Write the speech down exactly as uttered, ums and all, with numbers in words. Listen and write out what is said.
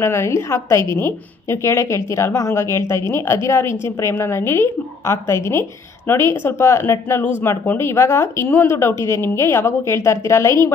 ನಾನಿಲ್ಲಿ ಹಾಕ್ತಾ ಇದ್ದೀನಿ. ನೀವು ಕೇಳೇ ಕೇಳ್ತೀರಲ್ವ, ಹಾಗಾಗಿ ಹೇಳ್ತಾ ಇದ್ದೀನಿ. ಹದಿನಾರು ಇಂಚಿನ ಫ್ರೇಮ್ನ ನಾನಿಲ್ಲಿ ಹಾಕ್ತಾ ಇದ್ದೀನಿ. ನೋಡಿ, ಸ್ವಲ್ಪ ನಟ್ನ ಲೂಸ್ ಮಾಡಿಕೊಂಡು ಇವಾಗ ಇನ್ನೂ ಒಂದು ಡೌಟ್ ಇದೆ ನಿಮಗೆ, ಯಾವಾಗೂ ಕೇಳ್ತಾ ಇರ್ತೀರಾ ಲೈನಿಂಗ್.